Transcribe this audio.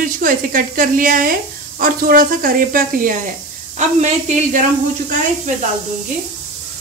मिर्च को ऐसे कट कर लिया है और थोड़ा सा करेपाक लिया है। अब मैं तेल गरम हो चुका है, इसमें डाल दूंगी।